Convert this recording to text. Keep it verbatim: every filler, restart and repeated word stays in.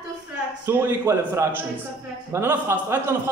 Two equal fractions. بدنا نفحص، هات لنفحص.